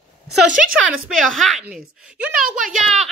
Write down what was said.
So she trying to spell hotness. You know what, y'all?